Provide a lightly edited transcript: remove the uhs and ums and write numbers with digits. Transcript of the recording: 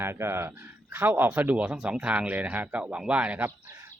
ก็เข้าออกสะดวกทั้งสองทางเลยนะฮะก็หวังว่านะครับ